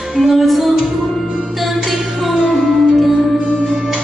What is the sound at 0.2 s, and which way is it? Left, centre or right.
Music, centre.